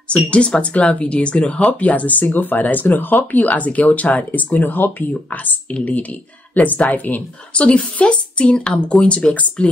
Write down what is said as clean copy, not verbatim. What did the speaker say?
So this particular video is going to help you as a single father. It's going to help you as a girl child. It's going to help you as a lady. Let's dive in. So the first thing I'm going to be explaining